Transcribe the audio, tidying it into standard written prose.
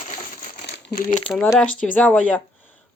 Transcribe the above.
Дивіться, нарешті взяла я.